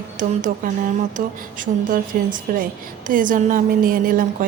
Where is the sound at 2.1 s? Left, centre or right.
Right.